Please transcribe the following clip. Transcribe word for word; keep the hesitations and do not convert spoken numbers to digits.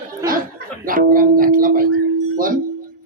हा? राम राम घातला पाहिजे. पण.